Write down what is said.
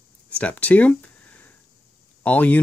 Step 2, all